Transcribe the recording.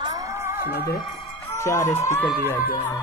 इसमें इधर 4 स्पीकर दिया गया है।